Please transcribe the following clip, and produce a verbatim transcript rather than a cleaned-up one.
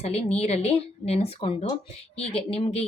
ನೀರಲ್ಲಿ ನೆನೆಸ್ಕೊಂಡು ಹೀಗೆ ನಿಮಗೆ.